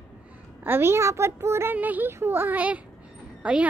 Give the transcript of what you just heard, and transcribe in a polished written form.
अभी यहाँ पर पूरा नहीं हुआ है। और यहाँ।